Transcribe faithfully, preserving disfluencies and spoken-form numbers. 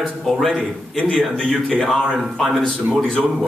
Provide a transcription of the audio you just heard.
Already, India and the U K are, in Prime Minister Modi's own words,